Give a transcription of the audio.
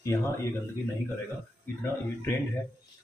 यहाँ ये गंदगी नहीं करेगा, इतना ये ट्रेंड है।